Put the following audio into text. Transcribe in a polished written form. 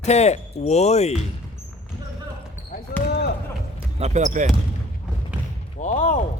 태워이. Nice. 나패 나패. Wow.